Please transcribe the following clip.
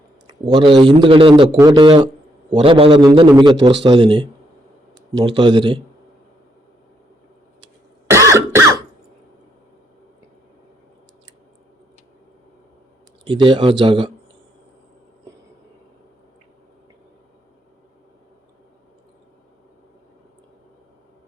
ಹಿಂದ್ಗಡೆಯಿಂದ ಕೋಟೆಯ ಹೊರಭಾಗದಿಂದ ನಿಮಗೆ ತೋರಿಸ್ತಾ ಇದ್ದೀನಿ, ನೋಡ್ತಾ ಇದ್ದೀರಿ. ಇದೇ ಆ ಜಾಗ.